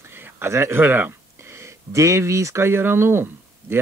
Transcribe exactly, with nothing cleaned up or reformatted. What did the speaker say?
Altså, hør her. Det vi skal gjøre nå, det.